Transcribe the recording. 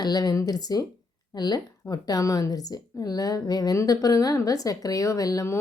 நல்லா வெந்துருச்சு, நல்லா ஒட்டாமல் வந்துருச்சு. நல்லா வெந்தப்புறம் தான் நம்ம சர்க்கரையோ வெல்லமோ.